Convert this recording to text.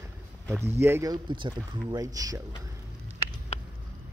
But Diego puts up a great show.